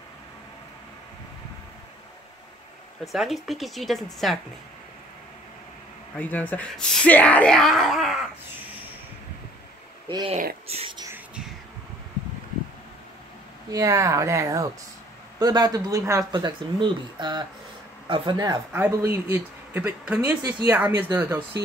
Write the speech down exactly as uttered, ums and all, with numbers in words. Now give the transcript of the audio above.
As long as Pikachu doesn't sack me. Are you gonna say? Shut up! Yeah. Yeah, that hurts. But about the Blumhouse production movie, uh, of F NAF, I believe it, if it premieres this year, I'm just gonna go see.